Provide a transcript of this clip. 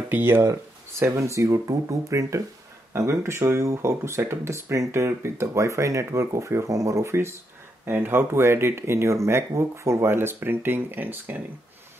TR7022 printer. I'm going to show you how to set up this printer with the Wi-Fi network of your home or office and how to add it in your MacBook for wireless printing and scanning.